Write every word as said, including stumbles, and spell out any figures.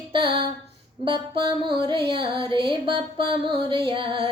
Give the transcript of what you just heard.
Bappa Morya ray, Bappa Morya.